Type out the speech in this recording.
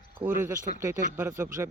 Kury zresztą tutaj też bardzo grzebią.